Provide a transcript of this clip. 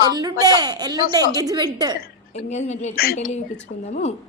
ఎల్లుండే ఎంగేజ్మెంట్ పెట్టుకుని పెళ్లి చూపించుకుందాము.